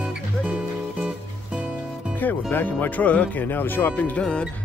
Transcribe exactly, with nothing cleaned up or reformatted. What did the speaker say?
Okay, we're back in my truck, and now the shopping's done.